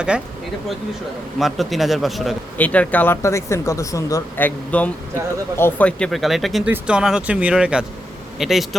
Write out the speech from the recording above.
টাকায়? এটা 3500 টাকা। মাত্র 3500 টাকা। এটার কালারটা দেখছেন কত সুন্দর, একদম অফ হোয়াইট টাইপের কালার। এটা কিন্তু স্টোন আর হচ্ছে মিররের কাজ। এটা।